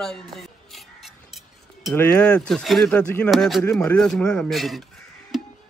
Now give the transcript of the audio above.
இதுலயே செஸ்கிரி தாச்சிக்கு நிறையா தெரியுது, மரிதாசி மட்டும் தான் கம்மியாக தெரியுது.